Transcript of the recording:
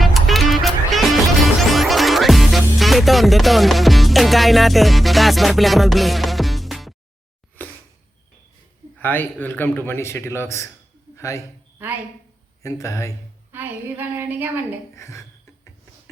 ದೆತೊನ್ ದೆತೊನ್ ಎಂಕಾಯ್ನಾತೆ ಕಾಸ್ ಬರ್ಪಿಲೆಕ ಮಲ್ಪುಲೆ. Hi, welcome to Manish Shetty vlogs. Hi. Hi. ಎಂತ hi? Hi, ವೀರಣ್ಣಿಗೆ ಮಂಡೆ.